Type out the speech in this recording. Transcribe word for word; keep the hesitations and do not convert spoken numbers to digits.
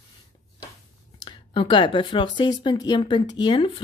Ok, by vraag ses punt een punt een.